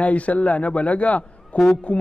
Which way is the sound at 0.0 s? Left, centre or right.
Left.